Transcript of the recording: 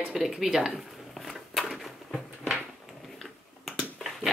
But it could be done. Yeah.